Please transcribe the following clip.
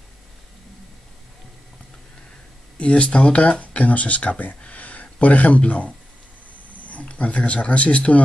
Y esta otra que no se escape. Por ejemplo, parece que se resiste uno.